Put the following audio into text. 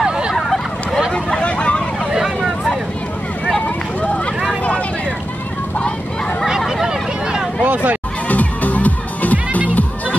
ও।